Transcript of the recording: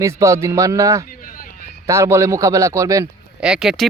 মিসবাউদ্দিন মান্না, তার বলে মোকাবেলা করবেন একে।